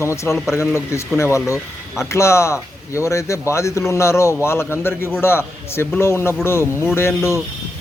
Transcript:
సంవత్సరాలు పరిగణలోకి తీసుకునే వాళ్ళు. అట్లా ఎవరైతే బాధితులు ఉన్నారో వాళ్ళకందరికీ కూడా సెబ్లో ఉన్నప్పుడు 3 ఏళ్ళు.